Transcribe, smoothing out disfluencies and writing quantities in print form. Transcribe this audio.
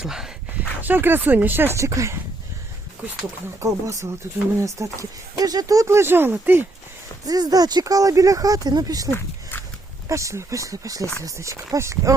Що, красуня, щас, чекай. Косток колбасила, тут у мене остатки. Я вже тут лежала, ти. Звезда, чекала біля хати, ну пішли. Пошли, пошли, пошли, звездочка, пошли.